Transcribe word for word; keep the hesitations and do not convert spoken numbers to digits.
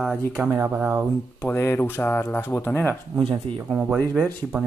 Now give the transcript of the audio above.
Gcamera para poder usar las botoneras? Muy sencillo. Como podéis ver, si ponemos